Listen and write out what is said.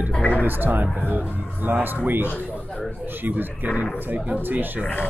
All this time, but last week she was taking a t-shirt off.